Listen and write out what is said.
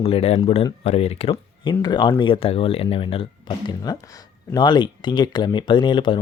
உங்களுடைய அன்புடன் வரவேற்கிறோம். இன்று ஆன்மீக தகவல் என்னவென்றால் பார்த்தீங்கன்னா, நாளை திங்கட்கிழமை 17/11.